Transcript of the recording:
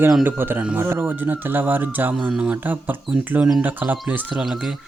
ఉండిపోతారు అనమాట. రోజున తెల్లవారు జామున అన్నమాట ఇంట్లో నిండా కలపలేస్తారు. అలాగే.